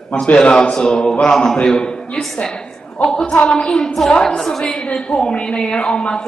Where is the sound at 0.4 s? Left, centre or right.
Left.